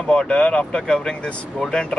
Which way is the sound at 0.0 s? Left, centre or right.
Centre.